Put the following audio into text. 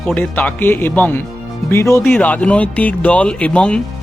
করে তাকে এবং বিরোধী রাজনৈতিক দল এবং